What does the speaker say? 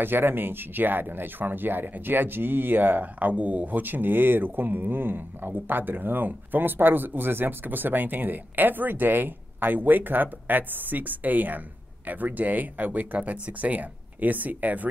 Diariamente, diário, né? De forma diária. Dia a dia, algo rotineiro, comum, algo padrão. Vamos para os exemplos que você vai entender. Every day I wake up at 6 a.m. Every day I wake up at 6 a.m. Esse every